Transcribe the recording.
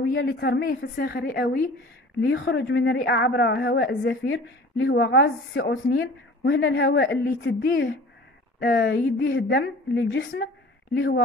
اللي ترميه في السيخ الرئوي ليخرج من الرئة عبر هواء الزفير اللي هو غاز CO2. وهنا الهواء اللي تديه يديه الدم للجسم اللي هو.